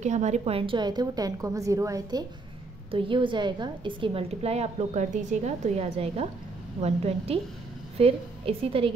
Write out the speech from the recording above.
कि हमारे पॉइंट जो आए थे वो 10, 0 आए थे, तो ये हो जाएगा, इसकी मल्टीप्लाई आप लोग कर दीजिएगा तो ये आ जाएगा 120। फिर इसी तरीके।